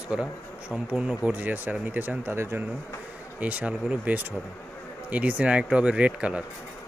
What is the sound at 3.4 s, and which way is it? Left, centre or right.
Speech, right.